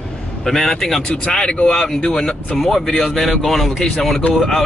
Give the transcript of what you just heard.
But man, I think I'm too tired to go out and do some more videos, man. I'm going on vacation. I want to go out.